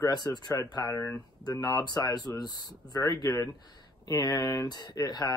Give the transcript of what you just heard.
Aggressive tread pattern. The knob size was very good, and it had